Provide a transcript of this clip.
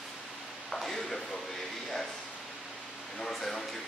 Beautiful, baby, yes. You notice I don't give